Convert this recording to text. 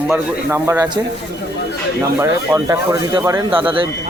Number আছে, নাম্বারে contact করে নিতে পারেন দাদাদের।